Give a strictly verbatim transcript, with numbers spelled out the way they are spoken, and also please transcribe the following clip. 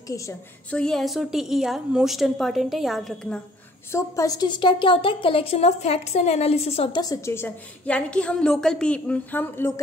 सो ये S O T E R most important है, याद रखना। So first step क्या होता है? Collection of facts and analysis of the situation, यानी कि हम लोकल पी हम लोकल।